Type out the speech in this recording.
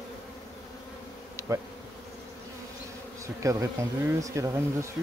Ouais. Ce cadre est tendu, est-ce qu'il y a la reine dessus?